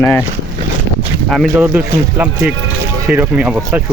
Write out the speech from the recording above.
মানে আমি যতদূর শুনছিলাম ঠিক সেই রকমই অবস্থা।